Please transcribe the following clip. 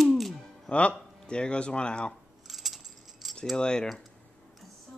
Oh, there goes one owl. See you later.